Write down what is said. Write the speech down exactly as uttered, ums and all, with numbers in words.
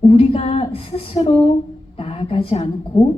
우리가 스스로 나아가지 않고.